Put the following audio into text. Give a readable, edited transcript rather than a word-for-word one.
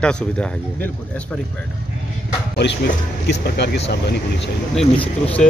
क्या सुविधा है ये? बिल्कुल as per required. और इसमें किस प्रकार की सावधानी होनी चाहिए? नहीं, निश्चित रूप से।